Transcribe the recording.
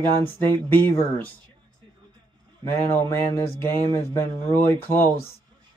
Oregon State Beavers. Man, oh man, this game has been really close.